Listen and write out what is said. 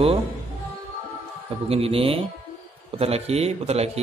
Gabungin gini, putar lagi, putar lagi.